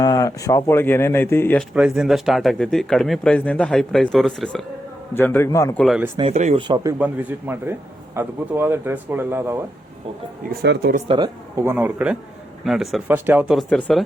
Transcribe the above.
Shop ಒಳಗೆ ಏನೇನೈತಿ, ಎಷ್ಟು ಪ್ರೈಸ್ದಿಂದ start ಆಗ್ತೈತಿ, ಕಡಿಮೆ ಪ್ರೈಸ್ನಿಂದ ಹೈ ಪ್ರೈಸ್ ತೋರಿಸ್ರಿ ಸರ್, ಜನರಿಗೂ ಅನುಕೂಲ ಆಗಲಿ. ಸ್ನೇಹಿತರೆ, ಇವ್ರ ಶಾಪಿಗೆ ಬಂದು ವಿಸಿಟ್ ಮಾಡ್ರಿ. ಅದ್ಭುತವಾದ ಡ್ರೆಸ್ಗಳೆಲ್ಲ ಅದಾವ. ಓಕೆ, ಈಗ ಸರ್ ತೋರಿಸ್ತಾರ, ಹೋಗೋಣ ಅವ್ರ ಕಡೆ. ನೋಡ್ರಿ ಸರ್, ಫಸ್ಟ್ ಯಾವ ತೋರಿಸ್ತೀರಿ ಸರ್?